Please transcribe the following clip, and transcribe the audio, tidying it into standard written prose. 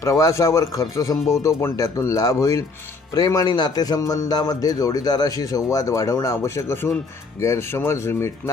प्रवासावर खर्च संभवतो, पण त्यातून लाभ होईल. प्रेम आणि नातेसंबंधामध्ये जोडीदाराशी संवाद वाढवणं आवश्यक असून गैरसमज मिटणार.